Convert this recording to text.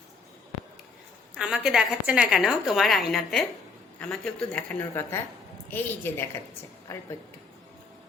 আমাকে দেখাচ্ছে না কেন তোমার আয়নাতে? আমাকে একটু দেখানোর কথা। এই যে দেখাচ্ছে অল্প একটু।